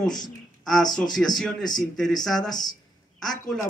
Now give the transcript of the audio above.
A asociaciones interesadas a colaborar.